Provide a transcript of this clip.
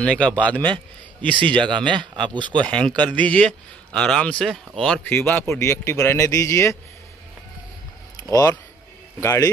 का बाद में इसी जगह में आप उसको हैंग कर दीजिए आराम से, और फीबा को डीएक्टिव रहने दीजिए और गाड़ी।